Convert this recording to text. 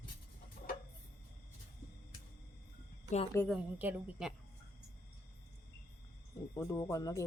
ยากเลยเกินแกะรูบิกเนี่ย กูดูก่อนเมื่อกี้